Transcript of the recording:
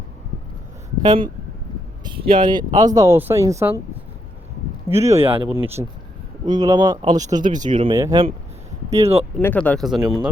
Hem yani az da olsa insan yürüyor yani bunun için. Uygulama alıştırdı bizi yürümeye. Hem ne kadar kazanıyor bunlar?